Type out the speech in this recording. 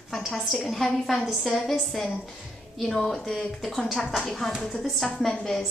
Fantastic. And how have you found the service and, you know, the contact that you've had with other staff members?